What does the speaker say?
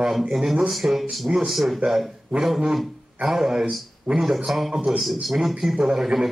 And in this case, we assert that we don't need allies, we need accomplices. We need people that are going to